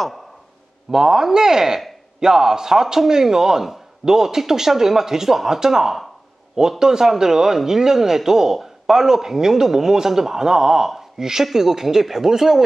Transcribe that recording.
맞네. 야, 4,000명이면 너 틱톡 시작한 지 얼마 되지도 않았잖아. 어떤 사람들은 1년을 해도 팔로워 100명도 못 모은 사람도 많아. 이 새끼 이거 굉장히 배부른 소리 하고.